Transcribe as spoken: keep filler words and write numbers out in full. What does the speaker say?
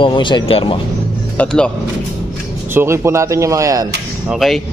Mo yung sidecar mo. Tatlo. Suki po natin yung mga yan. Okay?